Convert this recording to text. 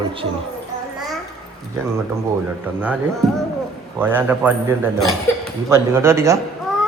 വിളിച്ചിനി. ഇജ്ജ് എങ്ങോട്ടും പോവില്ല കേട്ടോ. എന്നാല് പോയാ എന്റെ പല്ലുണ്ടല്ലോ, ഈ പല്ല് ഇങ്ങോട്ട് അടിക്കാം.